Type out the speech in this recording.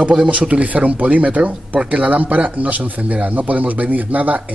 No podemos utilizar un polímetro porque la lámpara no se encenderá, no podemos medir nada.